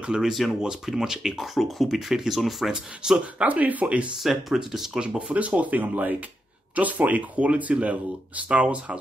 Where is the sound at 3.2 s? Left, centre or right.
Right.